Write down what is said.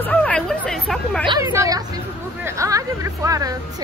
I'm like, what is they talking about? I know y'all see moving. I give it a 4 out of 10.